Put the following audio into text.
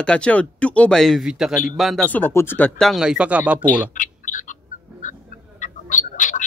Catcheur tout oyo bainvitaka libanda, so bakoti Katanga, ifaka bapola.